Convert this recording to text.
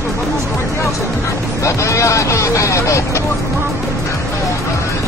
БТР России принято.